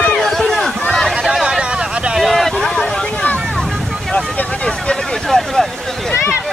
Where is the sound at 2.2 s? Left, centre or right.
Centre.